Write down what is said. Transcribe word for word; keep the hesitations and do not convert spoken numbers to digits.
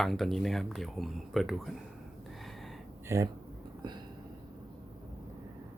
ฟังตอนนี้นะครับ เดี๋ยวผมเปิดดูกัน แอป